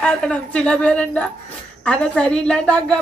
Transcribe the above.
காரணம் சில பேருண்டா அதை சரியில்லாண்டா அங்கே.